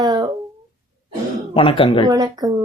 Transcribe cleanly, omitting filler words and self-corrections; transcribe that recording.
வணக்கங்கள். வணக்கங்கள்.